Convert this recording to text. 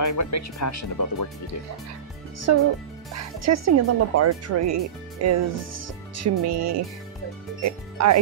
What makes you passionate about the work that you do? So, testing in the laboratory is, to me, I